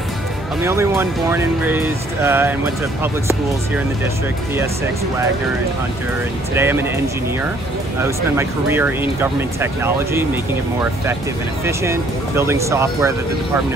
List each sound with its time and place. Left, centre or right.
0.7 s speech: centre
6.5 s speech: centre
8.0 s speech: centre